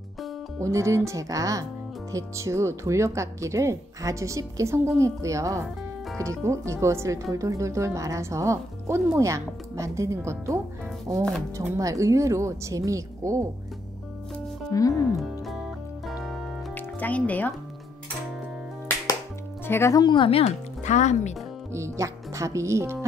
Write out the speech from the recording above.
오늘은 제가 대추 돌려깎기를 아주 쉽게 성공했고요. 그리고 이것을 돌돌돌돌 말아서 꽃 모양 만드는 것도 정말 의외로 재미있고 짱인데요? 제가 성공하면 다 합니다. 이 약밥이.